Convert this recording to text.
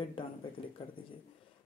Done पे click कर दीजिए।